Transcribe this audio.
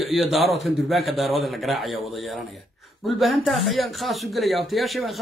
Iyo Daaroodkan durbaanka Daarooda la garaacaya wada yeelanaya. Dhulbahantaas ayaan khaas u gelaya, abtayaashii baan.